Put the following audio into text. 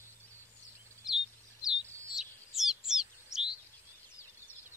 (no speech)